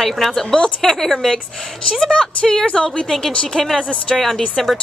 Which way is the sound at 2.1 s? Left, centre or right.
Left.